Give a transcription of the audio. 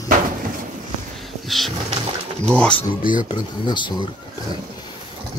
Ixi, mano. Nossa, derrubei a planta da minha sogra, cara.